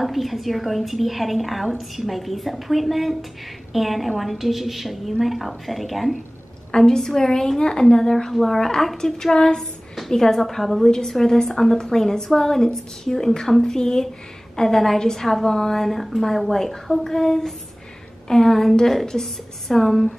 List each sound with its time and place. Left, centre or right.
0.0 s a woman's voice: centre
6.7 s a woman's voice: centre